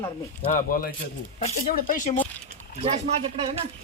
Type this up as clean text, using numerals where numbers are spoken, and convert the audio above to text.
नाही. हा, बोलायचंच नाही. फक्त जेवढे पैसे कॅश माझ्याकडे आहे ना.